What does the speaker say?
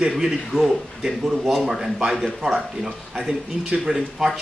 They really go, then go to Walmart and buy their product. I think integrating